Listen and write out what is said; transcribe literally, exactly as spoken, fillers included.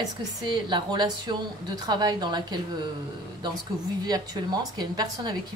Est-ce que c'est la relation de travail dans laquelle, euh, dans ce que vous vivez actuellement? Est-ce qu'il y a une personne avec qui